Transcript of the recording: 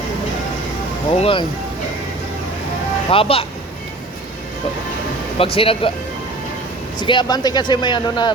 Oo nga eh. Haba. Pag sige, abante kasi may ano na.